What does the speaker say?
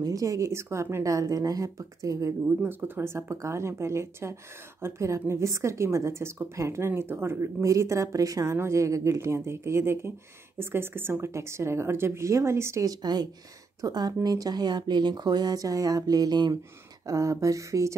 मिल जाएगी। इसको आपने डाल देना है पकते हुए दूध में, उसको थोड़ा सा पका लें पहले अच्छा, और फिर आपने विस्कर की मदद से इसको फेंटना, नहीं तो और मेरी तरह परेशान हो जाएगा गिल्टियाँ देख के। ये देखें इसका इस किस्म का टेक्सचर आएगा। और जब ये वाली स्टेज आए तो आपने चाहे आप ले लें खोया, चाहे आप ले लें बर्फ़ी।